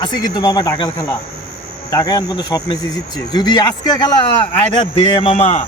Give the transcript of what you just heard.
আজকে কিন্তু মামা ঢাকার খেলা, ঢাকায় এখন পর্যন্ত সব ম্যাচই জিতছে। যদি আজকে খেলা আয়রা দে মামা।